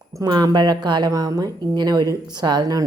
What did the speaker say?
മാമ്പഴക്കാലമാകുമ്പോൾ ഇങ്ങനെ ഒരു സാധനം.